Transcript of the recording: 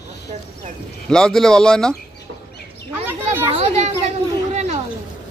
লাজ দিলে ভালো হয় না?